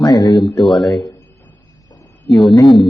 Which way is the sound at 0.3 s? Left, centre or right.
Centre.